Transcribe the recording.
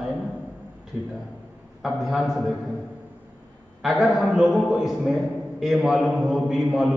Theta. अब ध्यान से देखें, अगर हम लोगों को इसमें a मालूम हो, b मालूम।